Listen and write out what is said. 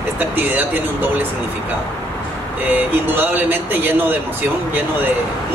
Esta actividad tiene un doble significado. Indudablemente lleno de emoción, lleno de